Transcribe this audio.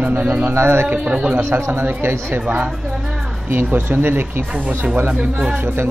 No, no, no, no, nada de que pruebo la salsa, nada de que ahí se va. Y en cuestión del equipo, pues igual a mí, pues yo tengo.